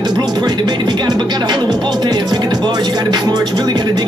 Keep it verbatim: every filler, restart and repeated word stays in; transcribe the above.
The blueprint, debate if you got it, but gotta hold it with both hands. Pick at the bars, you gotta be smart, you really gotta dig.